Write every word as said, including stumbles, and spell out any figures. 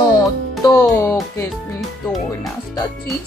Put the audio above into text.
No toques mis donas, está.